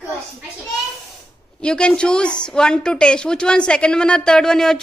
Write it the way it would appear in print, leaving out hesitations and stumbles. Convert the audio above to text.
You can choose one to taste. Which one, second one or third one you are?